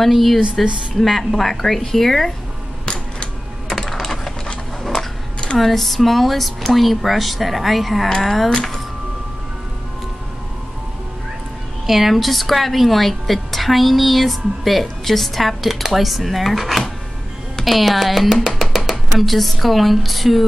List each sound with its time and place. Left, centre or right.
0.0 s a woman's voice: centre
2.8 s a sound: left
3.9 s a sound: centre
5.6 s a woman's voice: centre
11.8 s a woman's voice: centre
18.5 s speech: centre